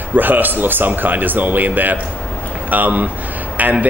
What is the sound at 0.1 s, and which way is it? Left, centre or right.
A man's voice, right.